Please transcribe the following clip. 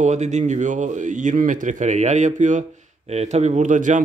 Kova dediğim gibi o 20 metrekare yer yapıyor. Tabi burada cam